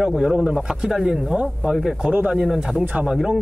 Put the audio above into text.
여러분들 막 바퀴 달린 막 이렇게 걸어 다니는 자동차 막 이런.